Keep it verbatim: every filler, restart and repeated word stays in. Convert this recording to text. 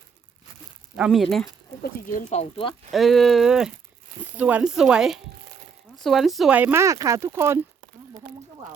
เอามีดเนี่ย กูก็สิยืนเฝ้าตัว เออ สวนสวย สวนสวยมากค่ะทุกคน บ่คงมันก็บ่